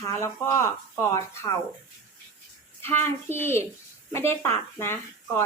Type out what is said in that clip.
แล้วก็กอดเข่า ข้างที่ไม่ได้ตัดนะกอด